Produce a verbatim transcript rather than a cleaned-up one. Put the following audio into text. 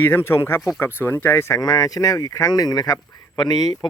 ท่านผู้ชมครับพบกับสวนใจสั่งมา Channel อีกครั้งหนึ่งนะครับ วันนี้พบ